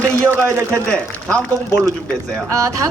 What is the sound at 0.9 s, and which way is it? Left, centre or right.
Speech, centre.